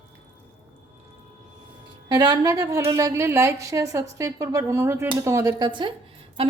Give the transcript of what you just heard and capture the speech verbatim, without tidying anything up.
রান্নাটা ভালো লাগলে like, share, subscribe করবার অনুরোধ রইল তোমাদের কাছে। আমি।